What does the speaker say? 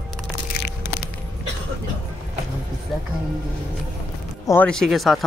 अब हम पिज़्ज़ा खाएंगे। और इसी के साथ।